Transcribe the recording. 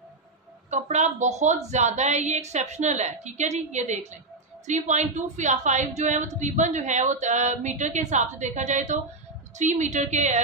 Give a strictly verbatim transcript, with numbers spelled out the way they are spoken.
कपड़ा बहुत ज़्यादा है, ये एक्सेप्शनल है, ठीक है जी। ये देख लें, three point two five जो है वो तकरीबन जो है वो मीटर के हिसाब से देखा जाए तो थ्री मीटर के।